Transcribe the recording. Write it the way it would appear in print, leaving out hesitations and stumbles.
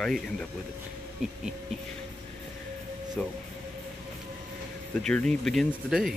I end up with it. So the journey begins today.